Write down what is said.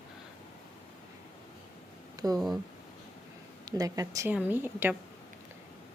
তো দেখাচ্ছি আমি এটা।